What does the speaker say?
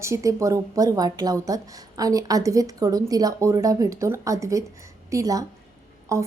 ते बरोबर वाट लावतात आणि अद्वैतकडून तिला ओरडा भेटतो आणि अद्वैत तिला.